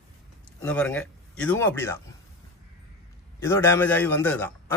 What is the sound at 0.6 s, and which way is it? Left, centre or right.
Speech, centre.